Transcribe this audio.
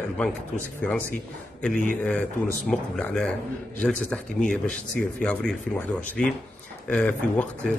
البنك التونسي الفرنسي اللي تونس مقبلة على جلسة تحكيمية باش تصير في أفريل 2021 في وقت.